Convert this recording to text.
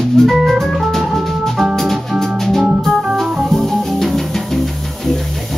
(no speech)